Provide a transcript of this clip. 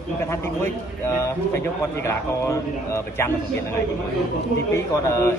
គាត់ថាទី1 ឆៃយកគាត់ជាកីឡាករប្រចាំនៅសង្វៀនហ្នឹងហើយទី1ទី2គាត់។